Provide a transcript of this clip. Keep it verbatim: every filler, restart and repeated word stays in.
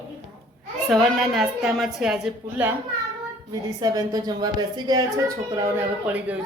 સવારના નાસ્તામાં છે આજે પુલા. વિદિશાબેન તો જમવા બેસી ગયા છે, છોકરાઓને હવે પડી ગયું.